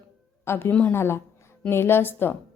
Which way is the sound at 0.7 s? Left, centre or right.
Left.